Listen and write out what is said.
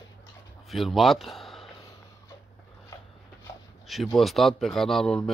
Filmat și postat pe canalul meu.